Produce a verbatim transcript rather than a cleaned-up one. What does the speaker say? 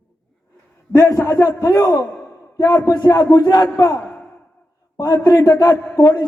દેશ આઝાદ થયો ત્યાર પછી આ ગુજરાતમાં પાંત્રીસ ટકા કોળી.